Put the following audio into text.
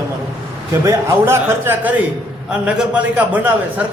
અમારો કે ભાઈ આવડા ખર્ચા કરી આ નગરપાલિકા બનાવે સરકાર.